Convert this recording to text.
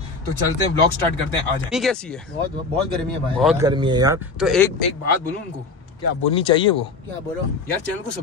तो चलते हैं, ब्लॉग स्टार्ट करते हैं। आ जाए। कैसी है? बहुत बहुत गर्मी है भाई, बहुत गर्मी है यार। तो एक बात बोलूं उनको, क्या बोलनी चाहिए वो? क्या बोलो यार, चैनल को।